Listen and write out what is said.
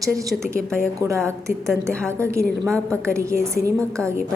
ಅಚ್ಚರಿ ಜೊತೆಗೆ ಭಯ ಕೂಡ ಆಗ್ತಿತ್ತಂತೆ. ಹಾಗಾಗಿ ನಿರ್ಮಾಪಕರಿಗೆ ಸಿನಿಮಾಕ್ಕಾಗಿ.